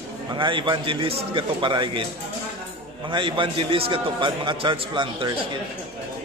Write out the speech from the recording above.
Mga evangelist gatuparay gid. Mga evangelist gatupad, mga church planters gid.